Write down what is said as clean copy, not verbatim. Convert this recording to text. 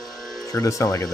Sure does sound like it.